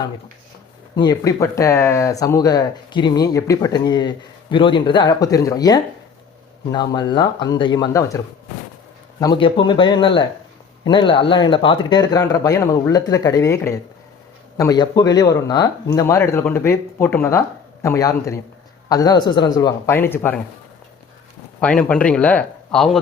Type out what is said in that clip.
ஆரம்பிப்பான். நீ எப்படிப்பட்ட சமூக கிருமி, எப்படிப்பட்ட நீ விரோதின்றது அப்போ தெரிஞ்சிடும். ஏன் நாமெல்லாம் அந்த ஈமான் தான் வச்சிருக்கோம். நமக்கு எப்பவுமே பயம் என்ன இல்லை, என்ன இல்லை, அல்லாஹ் என்னை பார்த்துக்கிட்டே இருக்கிறான்ற பயம் நமக்கு உள்ளத்தில் கிடையவே கிடையாது. நம்ம எப்போ வெளியே வரோம்னா இந்த மாதிரி இடத்துல கொண்டு போய் போட்டோம்னா தான் நம்ம யாருன்னு தெரியும். அதுதான் ரசூல் ஸல்லல்லாஹு அலைஹி வஸல்லம் சொல்லுவாங்க, பயணிச்சு பாருங்க, பயணம் பண்ணுறீங்கள அவங்க.